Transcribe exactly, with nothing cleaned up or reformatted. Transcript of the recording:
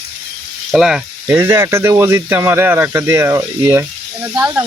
খালা, এই যে একটা দিয়ে অজিত আমারে আর একটা দিয়ে ইয়ে। জালটা।